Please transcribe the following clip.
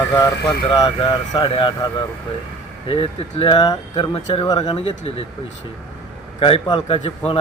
हजार, 15,000, 8,500 रुपये हे तिथल्या कर्मचारी वर्गाने घेतलेले आहेत पैसे. काही पालकाचे फोन.